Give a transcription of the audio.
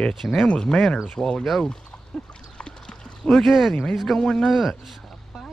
Catching them was minnows a while ago. Look at him, he's going nuts.